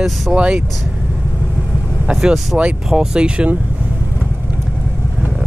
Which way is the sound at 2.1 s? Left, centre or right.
Centre.